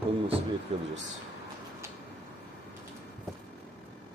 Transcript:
Bakalım nasıl bir etki alacağız.